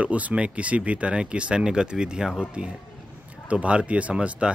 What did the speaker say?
उसमें किसी भी तरह की सैन्य गतिविधियां होती हैं तो भारतीय समझता।